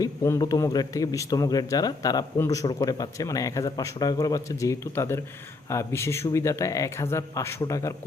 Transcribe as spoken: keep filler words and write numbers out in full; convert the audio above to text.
পনেরোতম গ্রেড থেকে বিশতম গ্রেড যারা, তারা পনেরোশো করে পাচ্ছে, মানে এক হাজার পাঁচশো টাকা করে পাচ্ছে। যেহেতু তাদের বিশেষ সুবিধাটা এক হাজার পাঁচশো টাকার।